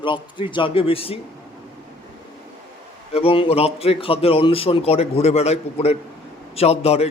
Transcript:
রাত্রি জাগে বেশি এবং রাত্রে খাদ্যের অন্বেষণ করে, ঘুরে বেড়ায় পুকুরের চারধারে।